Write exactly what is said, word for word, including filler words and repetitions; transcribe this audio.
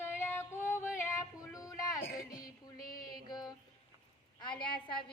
कोवळ्या कोवळ्या फुलू लागली फुले ग. आल्या सावी.